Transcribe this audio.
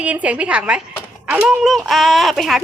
ยินเสียงพี่ถังไหมเอาลงลงเออไปหา